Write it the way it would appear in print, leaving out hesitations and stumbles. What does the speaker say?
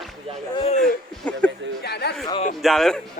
อย่าเลย อย่าเลย